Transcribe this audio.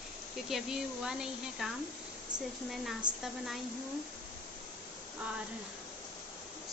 क्योंकि अभी हुआ नहीं है काम, सिर्फ मैं नाश्ता बनाई हूँ और।